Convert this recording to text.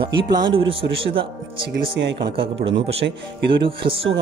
ഈ പ്ലാന്റ് ഒരു സുരക്ഷിത ചികിത്സയായി കണക്കാക്കപ്പെടുന്നു. പക്ഷേ ഇതൊരു ഹ്രസ്വ